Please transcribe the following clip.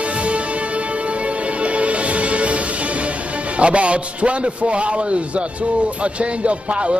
About 24 hours to a change of power.